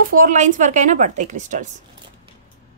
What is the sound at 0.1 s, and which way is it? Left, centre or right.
A woman's voice, right.